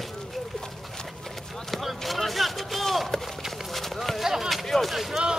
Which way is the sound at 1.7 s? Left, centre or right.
Centre.